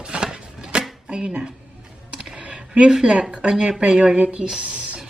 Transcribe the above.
Ayun na. Reflect on your priorities.